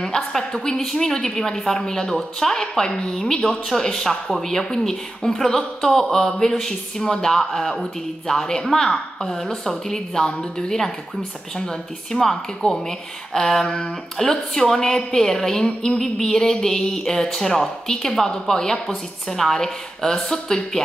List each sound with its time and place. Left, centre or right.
0.0 s speech: centre
13.7 s a sound: left
14.1 s speech: centre